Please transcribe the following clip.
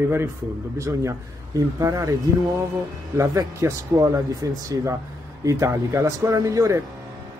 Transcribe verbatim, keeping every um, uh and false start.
Arrivare in fondo bisogna imparare di nuovo la vecchia scuola difensiva italica. La squadra migliore.